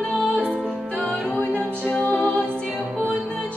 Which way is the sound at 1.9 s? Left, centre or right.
Left.